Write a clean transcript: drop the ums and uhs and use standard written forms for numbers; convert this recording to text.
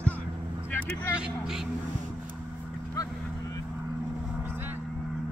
Yeah, keep.